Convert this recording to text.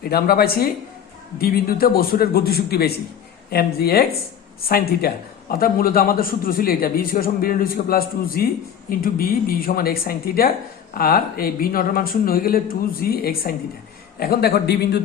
এটা আমরা পাইছি ডি বিন্দুতে বস্তুটার গতিশক্তি বেশি m g x sine theta। অর্থাৎ মূলত আমাদের সূত্র ছিল এটা, ভি স্কোয়ার সমান V naught square plus two g into b, b সমান x sine theta, আর এই ভি নটের মান শূন্য হয়ে গেলে two g x sine theta। এখন দেখো, ডি বিন্দু।